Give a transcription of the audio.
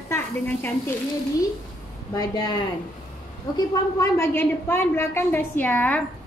Letak dengan cantiknya di badan. Okey puan-puan, bahagian depan belakang dah siap.